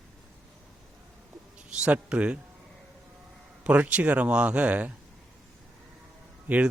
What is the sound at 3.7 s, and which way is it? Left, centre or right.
Speech, centre.